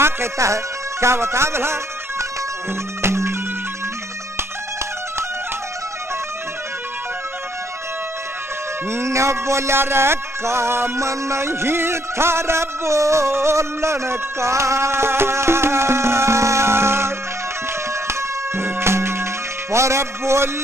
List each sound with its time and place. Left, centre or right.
0.0 s speech: right
3.0 s music: right
8.9 s music: right